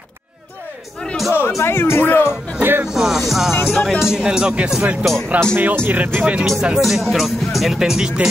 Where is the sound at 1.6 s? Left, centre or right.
Left.